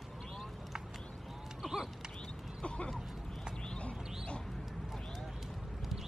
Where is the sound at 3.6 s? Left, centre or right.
Left.